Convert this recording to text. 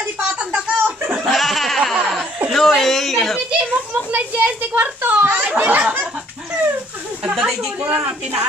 Lipatan da ka. No way. Pero di mukmok na dyan, ti kwarto. Adda daydi ko,